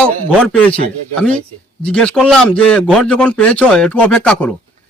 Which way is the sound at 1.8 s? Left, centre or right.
Centre.